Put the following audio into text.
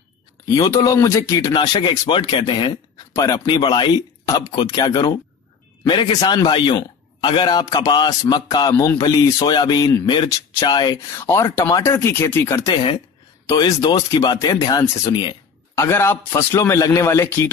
यूं तो लोग मुझे कीटनाशक एक्सपर्ट कहते हैं, पर अपनी बड़ाई अब खुद क्या करूं। मेरे किसान भाइयों, अगर आप कपास, मक्का, मूंगफली, सोयाबीन, मिर्च, चाय और टमाटर की खेती करते हैं तो इस दोस्त की बातें ध्यान से सुनिए। अगर आप फसलों में लगने वाले कीट।